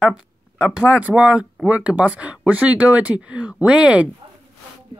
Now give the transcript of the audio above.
Our plans working, boss. We're soon going to win.